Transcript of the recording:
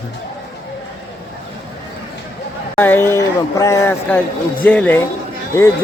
ये प्रयागराज का जेल है। ये।